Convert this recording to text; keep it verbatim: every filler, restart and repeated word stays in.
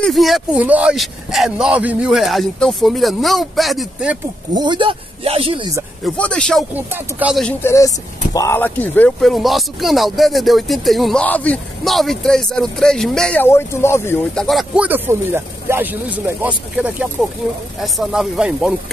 Se vier por nós, é nove mil reais. Então, família, não perde tempo, cuida e agiliza. Eu vou deixar o contato caso haja interesse. Fala que veio pelo nosso canal D D D oitenta e um nove nove três zero três seis oito nove oito. Agora cuida, família, e agiliza o negócio, porque daqui a pouquinho essa nave vai embora. Um